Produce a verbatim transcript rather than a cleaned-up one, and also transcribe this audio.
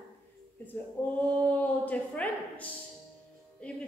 Because we're all different. Even if